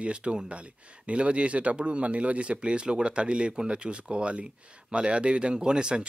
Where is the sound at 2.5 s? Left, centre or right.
Right.